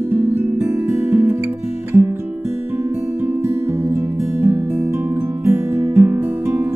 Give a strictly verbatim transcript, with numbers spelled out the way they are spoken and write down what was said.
(no speech)